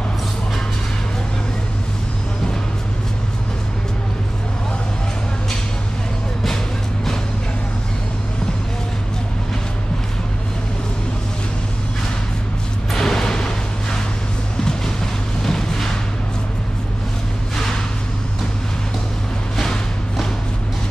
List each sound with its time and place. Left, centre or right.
12.9 s music: centre
15.4 s a sound: centre
19.5 s music: centre